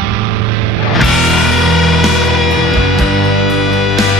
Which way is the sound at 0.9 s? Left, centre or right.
Centre.